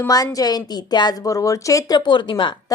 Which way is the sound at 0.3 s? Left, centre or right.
Left.